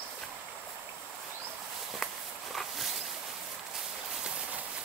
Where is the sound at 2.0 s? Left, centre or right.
Centre.